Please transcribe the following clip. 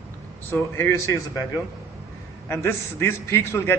So here you see is the background, and these peaks will get